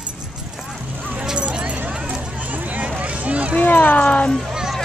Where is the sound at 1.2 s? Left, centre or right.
Centre.